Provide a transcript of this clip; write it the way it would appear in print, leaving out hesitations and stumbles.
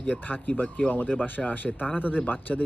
গিয়ে থাকি বা কেউ আমাদের বাসায় আসে, তারা তাদের বাচ্চাদের।